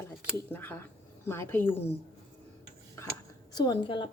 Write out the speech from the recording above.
ลัดขิกนะคะ ไม้พยุง ค่ะ ส่วนกระ